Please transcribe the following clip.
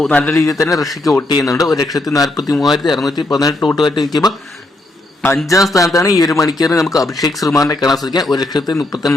നല്ല രീതിയിൽ തന്നെ ഋഷിക്ക് വോട്ട് ചെയ്യുന്നുണ്ട്. 1,43,618 വോട്ടുമായിട്ട് നിൽക്കുമ്പോൾ അഞ്ചാം സ്ഥാനത്താണ് ഈ ഒരു മണിക്കൂറിൽ നമുക്ക് അഭിഷേക് ശ്രീകുമാറിനെ കാണാൻ സാധിക്കുക. 1,32,000.